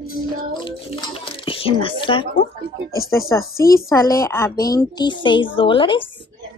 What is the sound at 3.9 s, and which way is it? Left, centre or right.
A woman's voice, centre.